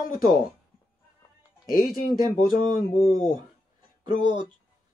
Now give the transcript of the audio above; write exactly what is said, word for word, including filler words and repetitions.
처음부터 aging 된 버전 뭐 그런 거.